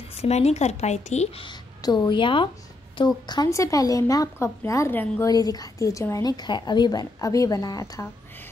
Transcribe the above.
से मैं नहीं कर पाई थी। तो खाने से पहले मैं आपको अपना रंगोली दिखाती हूँ जो मैंने अभी बनाया था।